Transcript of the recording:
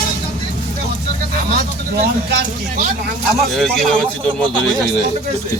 আমার দরকার কি? চিতল মাছ ধরে খাই নাই।